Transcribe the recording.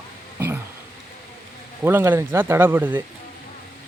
கூழாங்கல் இருந்துச்சுன்னா தடைப்படுது.